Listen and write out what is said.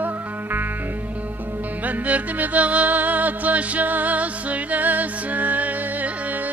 Ben derdimi dağa taşa söylesem.